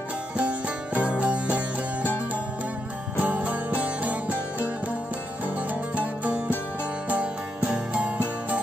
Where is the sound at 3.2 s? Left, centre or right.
Right.